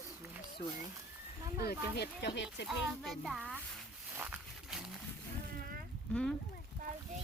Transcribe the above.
สวย เออ เจ้าเฮ็ดใส่เพลงเป็น อืม